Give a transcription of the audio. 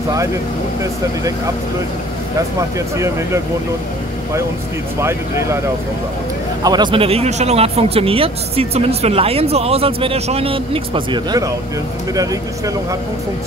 Seite ein Brutnester direkt abzulösen. Das macht jetzt hier im Hintergrund und bei uns die zweite Drehleiter auf unserer. Aber das mit der Riegelstellung hat funktioniert. Sieht zumindest für einen Laien so aus, als wäre der Scheune nichts passiert. Ne? Genau, mit der Riegelstellung hat gut funktioniert.